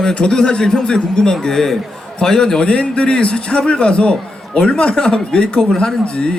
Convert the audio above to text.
저도 사실 평소에 궁금한 게 과연 연예인들이 샵을 가서 얼마나 메이크업을 하는지.